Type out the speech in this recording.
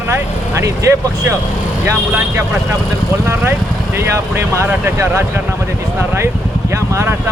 नाही आणि जे पक्ष या मुलांच्या प्रश्नाबद्दल बोलणार नाही ते यापुढे महाराष्ट्राच्या राजकारणामध्ये दिसणार नाहीत. या महाराष्ट्रा.